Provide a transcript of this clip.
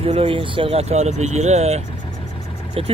جلوی این سرقت‌ها رو بگیره که توی.